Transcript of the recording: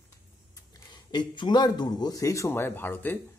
এই চুনার দুর্গ সেই সময় ভারতের